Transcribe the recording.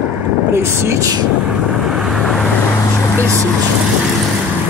Play City. Acho que é Play City.